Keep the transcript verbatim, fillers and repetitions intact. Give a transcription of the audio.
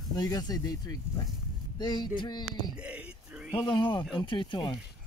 No, you gotta say day three. Day three. Day three. Hold on, hold on. In three, two, one.